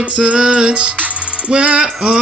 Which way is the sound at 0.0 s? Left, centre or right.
Right.